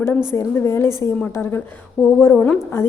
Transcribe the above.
சேர்ந்து வேலை செய்ய மாட்டார்கள். ஒவ்வொருவனும்.